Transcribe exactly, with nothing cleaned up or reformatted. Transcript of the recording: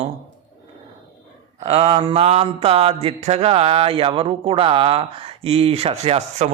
నా అంత దిట్టగా ఎవరు కూడా ఈ శాస్త్రము.